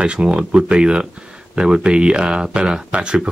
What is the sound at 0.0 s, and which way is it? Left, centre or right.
Speech, right.